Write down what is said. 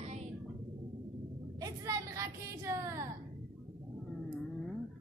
Es ist eine Rakete.